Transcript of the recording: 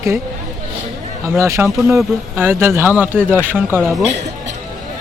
আমরা সম্পূর্ণ অযোধ্যা ধাম আপনাদের দর্শন করাবো।